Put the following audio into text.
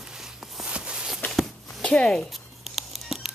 Okay.